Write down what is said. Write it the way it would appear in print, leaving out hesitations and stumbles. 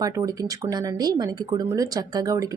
పాటు ఉడికించుకున్నానండి. మనకి కుడుములు చక్కగా ఉడికి.